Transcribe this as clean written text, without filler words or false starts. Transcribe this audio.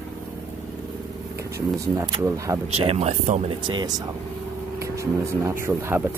Catch him in his natural habitat. Jam my thumb in its asshole. Catch him in his natural habitat.